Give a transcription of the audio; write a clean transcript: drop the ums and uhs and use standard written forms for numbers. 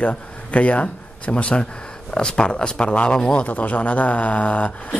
Que hi ha, es parlava molt a tota la zona de,